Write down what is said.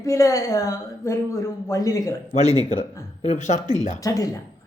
പിന്നെ വെറും ഒരു വള്ളി നിക്കറ്. വള്ളി നിക്കറ്, ഒരു ഷർട്ടില്ല. ഷർട്ടില്ല.